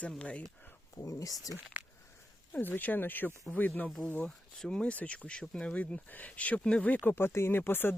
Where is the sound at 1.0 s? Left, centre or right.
Left.